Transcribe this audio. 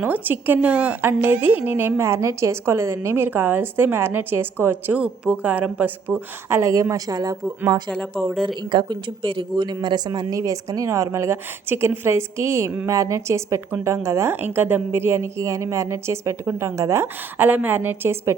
Chicken అనేది నేనేం marinate చేసుకోలేదండి. మీరు కావాల్సితే మ్యారినేట్ చేసుకోవచ్చు. ఉప్పు, కారం, పసుపు, అలాగే మసాలా పౌడర్, ఇంకా కొంచెం పెరుగు, నిమ్మరసం అన్నీ వేసుకుని నార్మల్గా చికెన్ ఫ్రైస్కి మ్యారినేట్ చేసి పెట్టుకుంటాం కదా, ఇంకా దమ్ బిర్యానీకి కానీ మ్యారినేట్ చేసి పెట్టుకుంటాం కదా, అలా మ్యారినేట్ చేసి.